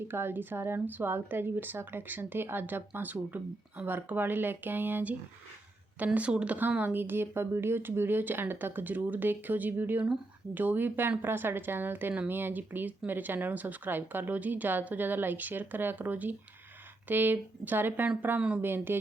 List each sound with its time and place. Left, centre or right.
0.1 s speech: right
6.1 s speech: centre